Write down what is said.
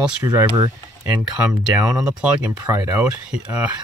Screwdriver and come down on the plug and pry it out.